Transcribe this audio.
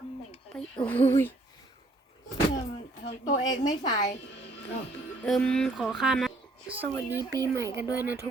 ไปโอ้ย ของตัวเองไม่ใส่ เอิมขอข้ามนะ สวัสดีปีใหม่กันด้วยนะทุก